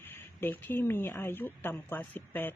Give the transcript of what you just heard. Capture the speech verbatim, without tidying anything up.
เด็กที่มีอายุต่ำกว่า สิบแปด